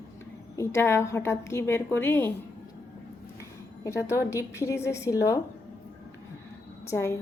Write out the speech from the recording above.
এটা হঠাৎ কি বের করি, এটা তো ডিপ ফ্রিজে ছিল। যাই।